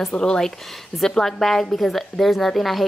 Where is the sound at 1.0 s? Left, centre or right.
Centre.